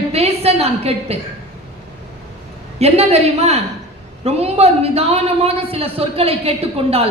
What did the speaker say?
பேச நான் கேட்பேன். என்ன தெரியுமா? ரொம்ப நிதானமாக சில சொற்களை கேட்டுக்கொண்டால்.